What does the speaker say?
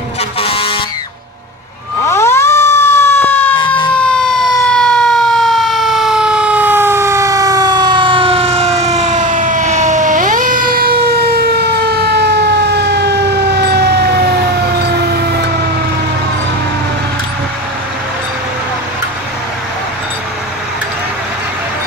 (no speech)